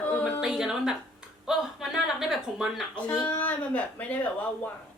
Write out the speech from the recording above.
เออมันตีกันแล้วมันแบบโอ้มันน่ารักได้แบบของมันอะเอา ใช่ งี้ มันแบบไม่ได้แบบว่าหวัง